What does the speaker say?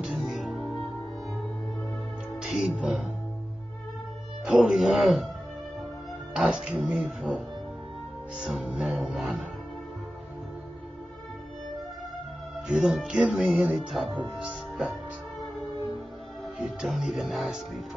To me, T-Bone, Corleone, asking me for some marijuana. You don't give me any type of respect. You don't even ask me for